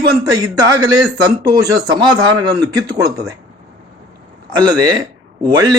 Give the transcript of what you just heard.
ಜೀವಂತ ಇದ್ದಾಗಲೇ ಸಂತೋಷ ಸಮಾಧಾನಗಳನ್ನು ಕಿತ್ತುಕೊಳ್ಳುತ್ತದೆ. ಅಲ್ಲದೆ ಒಳ್ಳೆಯ.